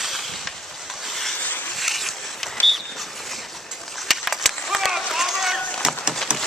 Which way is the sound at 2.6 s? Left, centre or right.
Left.